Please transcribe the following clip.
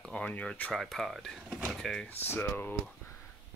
On your tripod. Okay, so.